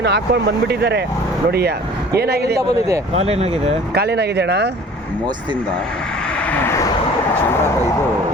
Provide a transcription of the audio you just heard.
ಹಾಕೊಂಡು ಬಂದ್ಬಿಟ್ಟಿದ್ದಾರೆ ನೋಡಿ. ಏನಾಗಿದೆ? ಬಂದಿದೆ. ಕಾಲೇನಾಗಿದೆ? ಕಾಲೇನಾಗಿದೆ ಅಣ್ಣ? ಮೋಸದಿಂದ ಚಂದ್ರ ಇದು.